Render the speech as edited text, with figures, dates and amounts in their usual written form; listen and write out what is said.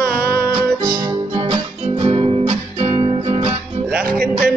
La gente.